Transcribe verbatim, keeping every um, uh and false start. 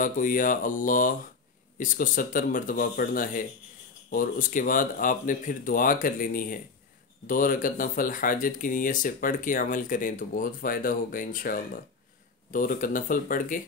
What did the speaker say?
को या अल्लाह, इसको सत्तर मरतबा पढ़ना है और उसके बाद आपने फिर दुआ कर लेनी है। दो रकत नफल हाजत की नीयत से पढ़ के अमल करें तो बहुत फ़ायदा होगा इंशाअल्लाह। दो रकत नफल पढ़ के।